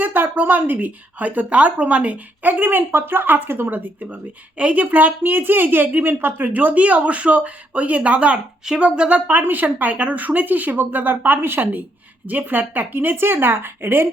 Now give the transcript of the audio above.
তার প্রমাণ দিবি, হয়তো তার প্রমাণে এগ্রিমেন্টপত্র আজকে তোমরা দেখতে পাবে। এই যে ফ্ল্যাট নিয়েছি, এই যে এগ্রিমেন্টপত্র, যদি অবশ্য ওই যে দাদার, সেবক দাদার পারমিশন পায়, কারণ শুনেছি সেবক দাদার পারমিশন নেই, যে ফ্ল্যাটটা কিনেছে না রেন্ট।